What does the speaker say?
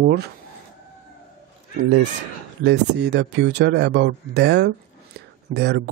Let's see the future about their.